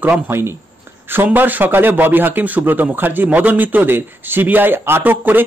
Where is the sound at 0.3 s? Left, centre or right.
Right.